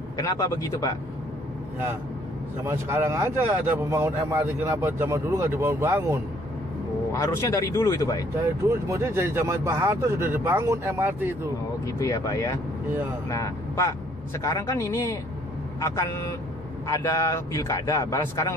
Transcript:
Kenapa begitu, Pak? Ya, zaman sekarang aja ada pembangun MRT, kenapa zaman dulu nggak dibangun-bangun? Oh, harusnya dari dulu itu, Pak. Dari dulu, kemudian dari zaman Pak Harto sudah dibangun MRT itu. Oh, gitu ya, Pak ya. Iya. Nah, Pak, sekarang kan ini akan ada pilkada, sekarang.